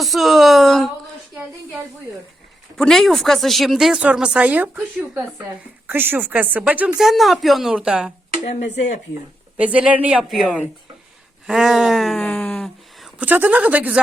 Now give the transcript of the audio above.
Olsun. Sağ ol, hoş geldin, gel buyur. Bu ne yufkası şimdi sorma sayıp? Kış yufkası. Kış yufkası. Bacım sen ne yapıyorsun orada? Ben meze yapıyorum. Bezelerini yapıyorsun. He. Bu çatı ne kadar güzel.